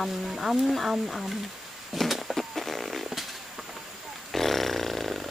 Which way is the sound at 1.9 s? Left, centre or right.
Centre.